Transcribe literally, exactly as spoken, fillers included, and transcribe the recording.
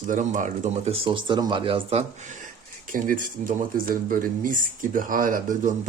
Vardı, domates soslarım var yazdan. Kendi yetiştirdiğim domateslerim böyle mis gibi hala böyle.